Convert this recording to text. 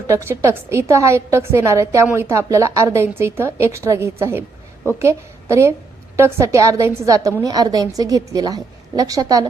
टक्सचे Tux, इथं हा एक टक्स येणार आहे, त्यामुळे इथं आपल्याला अर्धा इंच इथं एक्स्ट्रा घ्यायचं आहे. ओके, तर हे टक्ससाठी अर्धा इंच जातं म्हणून अर्धा इंच घेतलेलं आहे. लक्षात आलं?